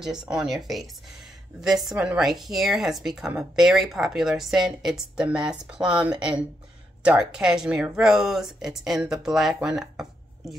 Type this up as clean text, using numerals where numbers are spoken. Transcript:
Just on your face. This one right here has become a very popular scent. It's Damask Plum and Dark Cashmere Rose. It's in the black one. You